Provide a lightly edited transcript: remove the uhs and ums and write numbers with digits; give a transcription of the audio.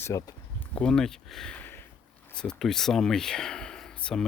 Коней. Це той самий саме.